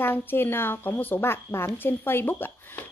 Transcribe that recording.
Trang trên có một số bạn bán trên Facebook ạ.